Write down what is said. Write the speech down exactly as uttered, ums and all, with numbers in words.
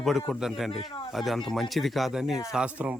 పడకూడదంటండి. అది అంత మంచిది కాదని శాస్త్రం.